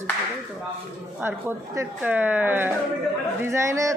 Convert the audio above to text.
তাই তো? আর প্রত্যেক ডিজাইনে।